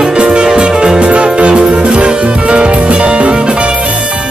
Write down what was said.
(no speech)